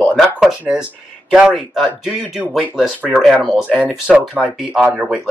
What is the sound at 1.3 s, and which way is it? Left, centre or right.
Speech, centre.